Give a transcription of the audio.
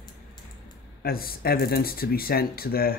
As evidence to be sent to the